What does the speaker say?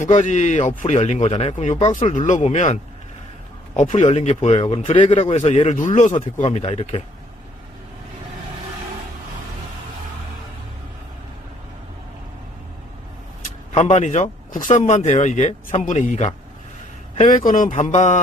두 가지 어플이 열린 거잖아요. 그럼 이 박스를 눌러보면 어플이 열린 게 보여요. 그럼 드래그라고 해서 얘를 눌러서 데리고 갑니다. 이렇게. 반반이죠? 국산만 돼요, 이게. 3분의 2가. 해외 거는 반반.